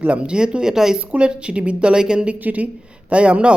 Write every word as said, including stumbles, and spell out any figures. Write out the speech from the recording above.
যেহেতু এটা স্কুলের চিঠি, বিদ্যালয় কেন্দ্রিক চিঠি, তাই আমরা।